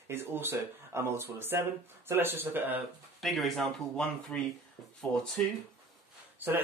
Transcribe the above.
is also a multiple of 7. So let's just look at a bigger example, 1, 3, 4, 2. So let's